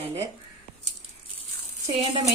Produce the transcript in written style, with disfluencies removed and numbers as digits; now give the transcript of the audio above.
ചെയ്യേണ്ട.